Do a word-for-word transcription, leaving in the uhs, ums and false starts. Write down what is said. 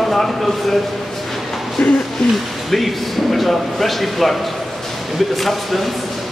An article said leaves which are freshly plucked emit a substance.